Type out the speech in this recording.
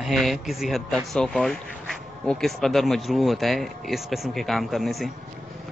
है किसी हद तक सो कॉल्ड, वो किस कदर मजरूह होता है इस किस्म के काम करने से।